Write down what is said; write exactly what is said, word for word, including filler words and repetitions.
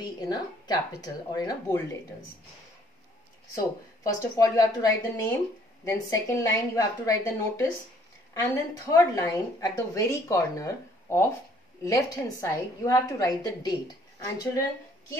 Be in a capital or in a bold letters. So first of all you have to write the name, then second line you have to write the notice, and then third line at the very corner of left hand side you have to write the date. And children, keep